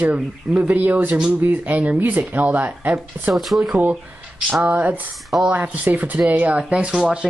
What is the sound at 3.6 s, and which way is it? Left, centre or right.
Speech, right.